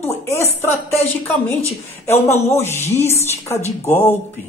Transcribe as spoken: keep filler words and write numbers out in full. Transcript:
Estrategicamente. É uma logística de golpe.